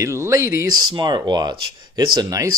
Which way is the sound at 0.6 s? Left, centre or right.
Right.